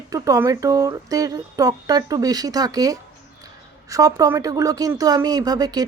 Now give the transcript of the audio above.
একটু টমেটোতে টকটা একটু বেশি থাকে। সব টমেটোগুলো কিন্তু আমি এইভাবে কেটে।